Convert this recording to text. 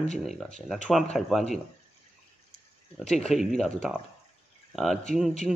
静了一段时间，但突然开始不安静了，这可以预料得到的。啊，经。